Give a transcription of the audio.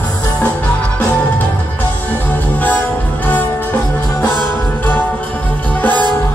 (no speech)